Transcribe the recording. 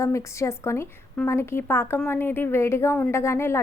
Mix చేసుకొని మనకి ఈ పాకం అనేది వేడిగా ఉండగానే.